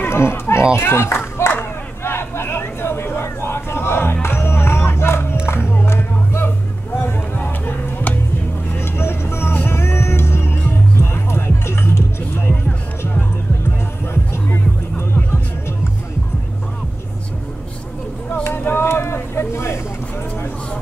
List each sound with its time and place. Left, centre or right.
0.0 s speech: left
1.5 s a sound: left
5.5 s music: left
8.7 s vehicle: left
9.7 s music: left
14.1 s music: left
18.3 s vehicle: left